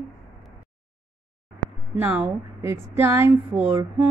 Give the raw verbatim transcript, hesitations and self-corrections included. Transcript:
Now it's time for home.